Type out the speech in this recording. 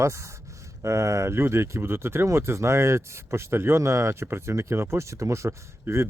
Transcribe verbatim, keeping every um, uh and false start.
Вас е, люди, які будуть отримувати, знають поштальйона чи працівників на пошті, тому що від